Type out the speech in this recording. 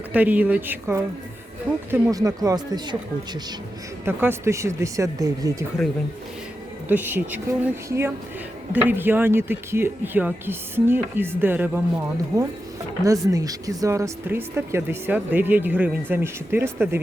Тарілочка. Фрукти можна класти, що хочеш. Така 169 гривень. Дощечки у них є. Дерев'яні такі якісні, із дерева манго. На знижки зараз 359 гривень замість 499.